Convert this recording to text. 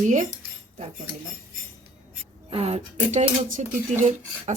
ধুয়ে তারপর নিলাম। আর এটাই হচ্ছে তিতিরের।